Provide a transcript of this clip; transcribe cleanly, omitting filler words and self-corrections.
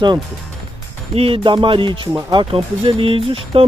Santo. E da Marítima a Campos Elíseos.